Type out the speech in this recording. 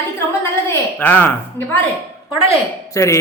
சளிக்கு ரொம்ப நல்லது. இங்க பாரு, குடலு. சரி.